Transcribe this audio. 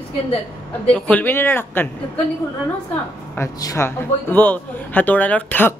इसके अंदर। अब देखते खुल भी नहीं रहा ढक्कन, ढक्कन नहीं खुल रहा ना उसका। अच्छा वो हथौड़ा लो ठक।